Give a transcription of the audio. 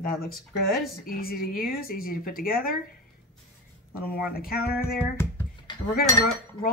That looks good. It's easy to use, easy to put together. A little more on the counter there. And we're gonna roll.